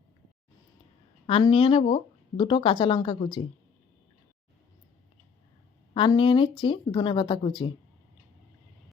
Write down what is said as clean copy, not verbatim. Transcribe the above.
আর নিয়ে নেব দুটো কাঁচা লঙ্কা কুচি। আর নিয়ে নিচ্ছি ধনে পাতা কুচি।